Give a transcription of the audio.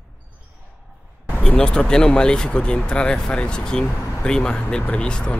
Il nostro piano malefico di entrare a fare il check-in prima del previsto.